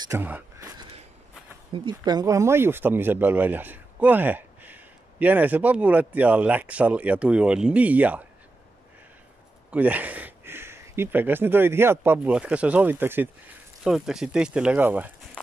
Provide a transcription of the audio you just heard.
Maiustama. Ipe on kohe maiustamise peal väljas, kohe. Jänese pabulat ja läks all ja tuju on nii hea. Ipe, kas need olid head pabulad, kas sa soovitaksid teistele ka või?